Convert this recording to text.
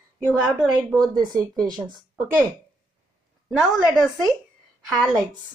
You have to write both these equations. Okay. Now let us see halides.